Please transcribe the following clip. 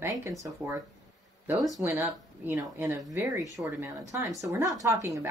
Bank and so forth, those went up, in a very short amount of time. So we're not talking about